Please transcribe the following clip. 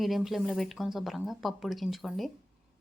Medium ఫ్లేమ్లో పెట్టుకొని శుభ్రంగా పప్పు ఉడికించుకోండి.